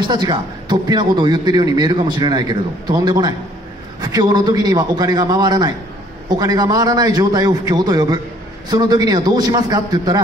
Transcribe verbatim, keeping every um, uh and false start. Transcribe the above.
たちが突飛なことを言ってるように見えるかもしれないけれど、とんでもない。不況の時にはお金が回らない。お金が回らない状態を不況と呼ぶ。その時にはどうしますかって言ったら。